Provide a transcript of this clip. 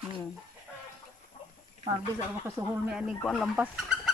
Marbis ang makasuhol mi ani ko ang lampas.